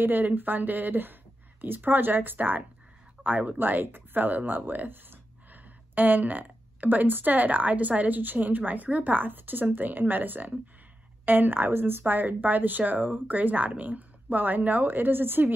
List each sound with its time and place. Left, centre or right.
0.0 s speech: right